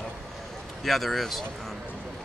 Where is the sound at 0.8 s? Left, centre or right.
Centre.